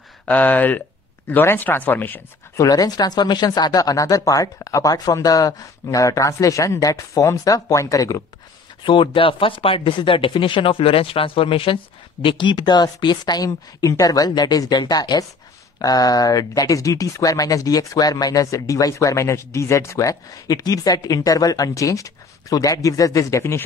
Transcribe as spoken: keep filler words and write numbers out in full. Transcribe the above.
Uh, Lorentz transformations. So Lorentz transformations are the another part apart from the uh, translation that forms the Poincare group. So the first part, this is the definition of Lorentz transformations. They keep the space-time interval, that is delta S, uh, that is dt square minus dx square minus dy square minus dz square. It keeps that interval unchanged. So that gives us this definition.